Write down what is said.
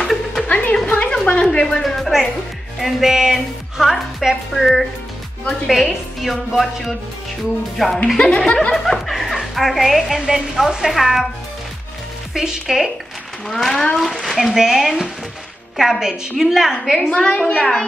Ano yung pang isang barangay ba na? Right. And then, hot pepper paste, yung gochujang. Okay, and then we also have fish cake. Wow. And then, cabbage. Yun lang. Very simple lang.